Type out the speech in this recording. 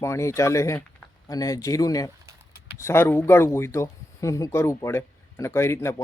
પાણી ચાલે છે અને જીરુને સારું ઉગાડવું હોય તો શું શું કરવું પડે અને કઈ રીતના.